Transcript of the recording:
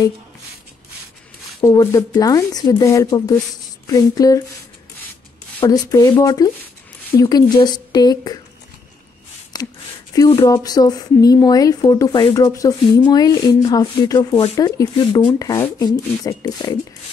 Over the plants with the help of the sprinkler or the spray bottle. You can just take few drops of neem oil, 4 to 5 drops of neem oil in half liter of water if you don't have any insecticide.